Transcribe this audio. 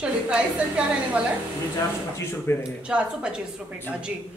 चलिए price sir क्या रहने वाला है? ये 425 रुपये रहेगा। 425 रुपये का जी।